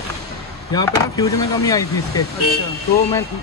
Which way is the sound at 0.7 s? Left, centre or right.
Centre.